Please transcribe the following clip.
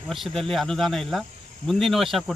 ವರ್ಷದಲ್ಲಿ ಅನುದಾನ ಇಲ್ಲ, ಮುಂದಿನ ವರ್ಷ.